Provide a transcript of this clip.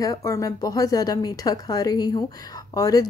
है और मैं बहुत ज़्यादा मीठा खा रही हूँ। और इस